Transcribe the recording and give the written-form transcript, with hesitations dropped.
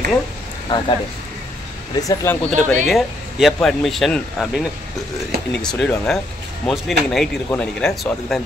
காட்டு ரிசல்ட்லாம் கொடுத்துட்ட பிறகு எப்போ அட்மிஷன் அப்படின்னு இன்றைக்கி சொல்லிவிடுவாங்க. மோஸ்ட்லி நீங்கள் நைட் இருக்கும்னு நினைக்கிறேன். ஸோ அதுக்கு தான்.